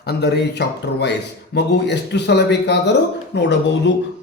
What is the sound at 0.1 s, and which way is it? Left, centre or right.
Speech, left.